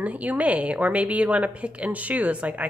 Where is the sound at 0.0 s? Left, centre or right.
Right.